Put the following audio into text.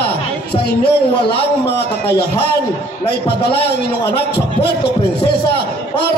Sa inyong walang mga kakayahan na ipadala ang inyong anak sa Puerto Princesa para